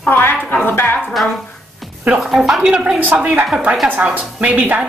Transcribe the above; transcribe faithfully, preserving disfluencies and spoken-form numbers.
Oh, I have to go to the bathroom. Look, I want you to bring something that could break us out. Maybe dynamite.